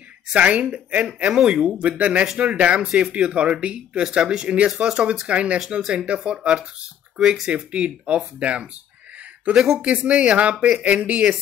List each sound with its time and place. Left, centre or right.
0.3 s speech: right
1.3 s speech: centre
1.8 s speech: right
9.8 s speech: right